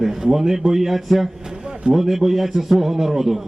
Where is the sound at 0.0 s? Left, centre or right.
Centre.